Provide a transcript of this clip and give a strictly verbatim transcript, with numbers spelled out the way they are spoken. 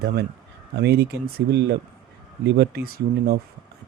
Daman, American Civil Liberties Union of.